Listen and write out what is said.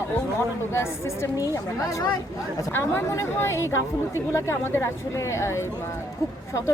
Own autologous system নিয়েই আমরা কাজ করি। আমার মনে হয় এই গাফিলতিগুলোকে আমাদের আসলে খুব সতর্ক।